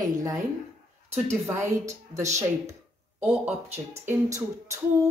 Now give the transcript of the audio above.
A line to divide the shape or object into two.